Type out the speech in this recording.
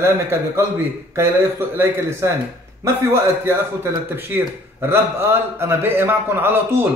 كلامك بقلبي كي لا يخطئ إليك لساني. ما في وقت يا أخوتي للتبشير. الرب قال أنا باقي معكم على طول.